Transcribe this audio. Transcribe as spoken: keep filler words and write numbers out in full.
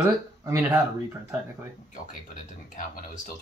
Is it? I mean, it had a reprint, technically. Okay, but it didn't count when it was still.